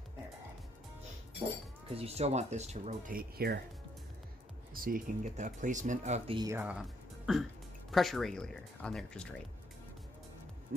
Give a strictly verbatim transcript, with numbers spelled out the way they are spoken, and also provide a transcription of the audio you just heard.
There. Because you still want this to rotate here, so you can get the placement of the uh, pressure regulator on there just right.